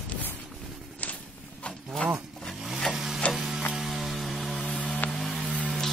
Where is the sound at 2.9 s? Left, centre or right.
Centre.